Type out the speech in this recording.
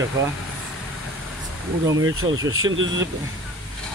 Defa uğramaya çalışıyoruz. Şimdi.